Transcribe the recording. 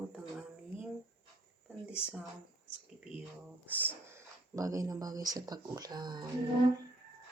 Ang aming pandesal sa Kibios. Bagay na bagay sa tag-ulan.